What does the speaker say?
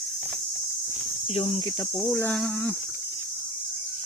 Jom kita pulang.